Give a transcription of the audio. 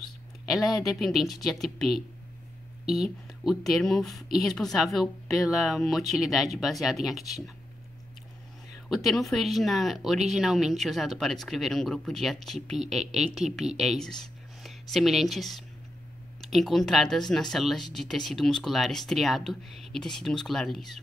Ela é dependente de ATP e o termo e responsável pela motilidade baseada em actina. O termo foi originalmente usado para descrever um grupo de ATPases semelhantes encontradas nas células de tecido muscular estriado e tecido muscular liso.